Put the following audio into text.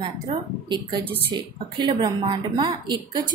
માત્ર એક જ છે. અખિલ બ્રહ્માંડમાં એક જ.